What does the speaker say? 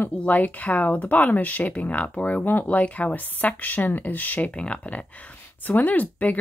Like how the bottom is shaping up, or I won't like how a section is shaping up in it. So when there's bigger